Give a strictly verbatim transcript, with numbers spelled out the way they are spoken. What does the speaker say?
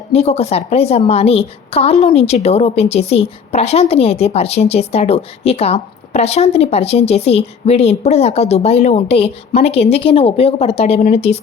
నీకు ఒక సర్ప్రైజ్ అమ్మా అని కార్లో నుంచి డోర్ ఓపెన్ చేసి ప్రశాంత్ని అయితే పరిచయం చేస్తాడు. ఇక ప్రశాంత్ని పరిచయం చేసి వీడు ఇప్పుడు దాకా దుబాయ్లో ఉంటే మనకి ఎందుకైనా ఉపయోగపడతాడేమోనని తీసుకు.